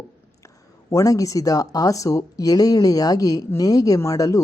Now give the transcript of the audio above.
ಒಣಗಿಸಿದ ಹಾಸು ಎಳೆಎಳೆಯಾಗಿ ನೇಯ್ಗೆ ಮಾಡಲು.